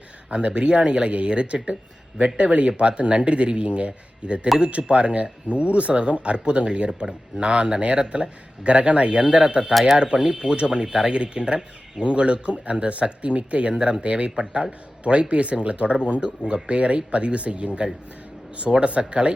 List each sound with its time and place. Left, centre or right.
0.3 s speech: right
14.3 s speech: right
15.0 s speech: right
18.9 s speech: right